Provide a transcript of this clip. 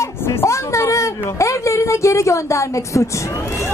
Onları evlerine geri göndermek suç.